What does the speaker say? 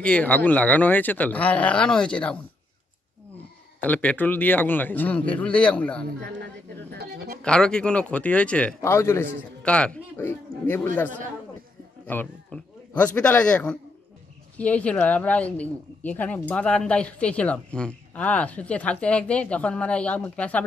কি আগুন লাগানো হয়েছে তাহলে? হ্যাঁ, লাগানো হয়েছে এটা আগুন। তাহলে পেট্রোল দিয়ে আগুন লাগিয়েছে? হুম, পেট্রোল দিয়ে আগুন লাগানো হয়েছে। কারো কি কোনো ক্ষতি হয়েছে? পাও চলেছে স্যার। কার? ওই মেবুল দাস। আবার বলুন। হসপিটালে আছে এখন। কী হয়েছিল, আমরা এখানে বারান্দায় শুতেছিলাম। হ্যাঁ, শুতে থাকতে থাকতে যখন মানে পেশাব।